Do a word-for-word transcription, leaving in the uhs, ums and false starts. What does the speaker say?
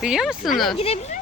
Biliyor musunuz? Girebilir.